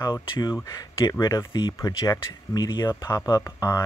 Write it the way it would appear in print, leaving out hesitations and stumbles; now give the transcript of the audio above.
How to get rid of the project media pop-up on